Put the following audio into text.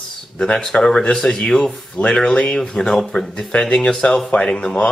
The next card over, this is you literally, you know, defending yourself, fighting them off.